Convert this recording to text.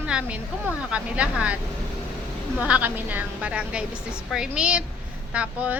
Namin, kumuha kami lahat. Kumuha kami ng barangay business permit. Tapos,